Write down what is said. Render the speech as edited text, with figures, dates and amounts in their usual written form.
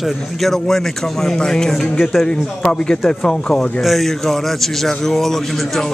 And get a win and come right back in. And get that, and probably get that phone call again. There you go. That's exactly what we're looking to do.